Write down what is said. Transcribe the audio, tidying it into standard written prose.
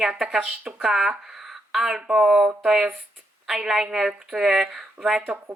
Taka sztuka, albo to jest eyeliner, który warto kupić.